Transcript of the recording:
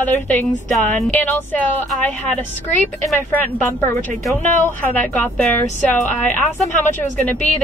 other things done. And also I had a scrape in my front bumper, which I don't know how that got there. So I asked them how much it was going to be.